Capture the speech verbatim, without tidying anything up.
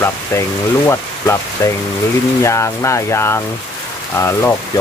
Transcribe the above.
ปรับแต่งลวดปรับแต่งลิ้นยางหน้ายาง รอบ